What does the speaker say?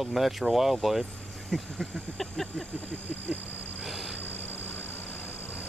Natural wildlife.